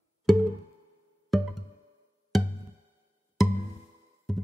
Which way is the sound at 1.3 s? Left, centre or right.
Centre.